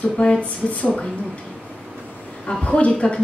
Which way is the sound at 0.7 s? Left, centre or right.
Left.